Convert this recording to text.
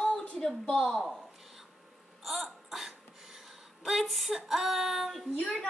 To the ball. But You're